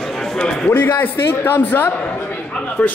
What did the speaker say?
What do you guys think? Thumbs up for